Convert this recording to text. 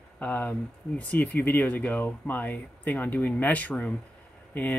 You can see a few videos ago my thing on doing Meshroom, and